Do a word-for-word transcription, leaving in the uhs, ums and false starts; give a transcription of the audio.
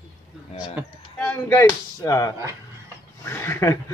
Ayan. Ayan guys. Ah.